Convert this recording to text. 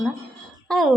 আর।